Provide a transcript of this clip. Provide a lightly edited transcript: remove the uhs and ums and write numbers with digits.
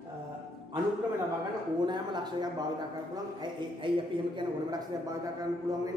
අනුක්‍රම ලබා ගන්න ඕනෑම ලක්ෂ දෙකක් භාවිතා කරන්න පුළුවන්. ඇයි අපි එහෙම කියන්නේ ඕනෑම ලක්ෂ දෙකක් භාවිතා කරන්න පුළුවන් වෙන්නේ?